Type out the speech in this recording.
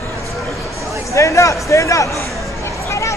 Stand up, stand up.